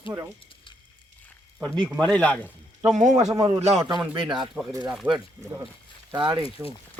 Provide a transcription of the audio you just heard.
પણ બીક મને લાગે છે. તો હું વસમારું લાવો, તમને બેને હાથ પકડી રાખો હેડ. સાડી શું?